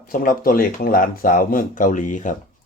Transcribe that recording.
สำหรับตัวเลขของหลานสาวเมืองเกาหลีครับ